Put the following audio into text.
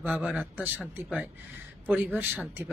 বাবার আত্মা শান্তি পায়, পরিবার শান্তি পায়।